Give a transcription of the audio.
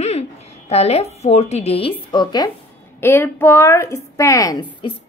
তাহলে 40 ডেজ। ওকে, এরপর স্প্যান্স।